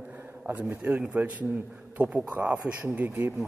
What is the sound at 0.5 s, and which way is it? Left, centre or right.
Speech, right.